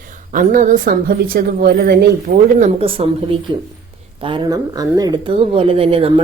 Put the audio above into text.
അന്നത് സംഭവിച്ചതുപോലെ തന്നെ ഇപ്പോഴും നമുക്ക് സംഭവിക്കും. കാരണം അന്ന് എടുത്തതുപോലെ തന്നെ നമ്മൾ.